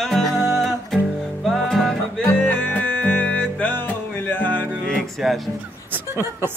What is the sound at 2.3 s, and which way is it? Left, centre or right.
Music, left.